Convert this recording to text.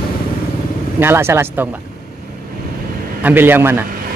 Ngala' sala sèttong, Pak. Ambil yang mana?